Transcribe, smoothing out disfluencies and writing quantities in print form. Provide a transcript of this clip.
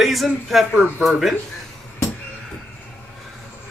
Blazin' Pepper Bourbon.